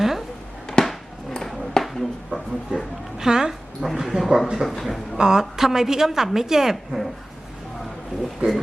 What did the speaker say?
ตัดไม่เจ็บ ฮะ ความเจ็บ อ๋อทำไมพี่เอื้อมตัดไม่เจ็บ โอ้เก่ง